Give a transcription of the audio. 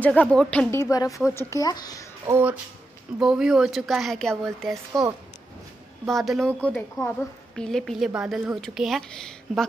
जगह बहुत ठंडी बर्फ़ हो चुकी है और वो भी हो चुका है, क्या बोलते हैं इसको, बादलों को देखो अब पीले पीले बादल हो चुके हैं।